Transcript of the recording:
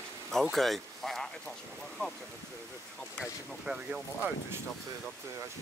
Oké. Maar ja, het was wel een gat en het gat breidt zich nog verder helemaal uit. Dus als je